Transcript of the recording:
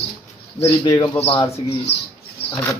میری بیگم بیمار سیگی۔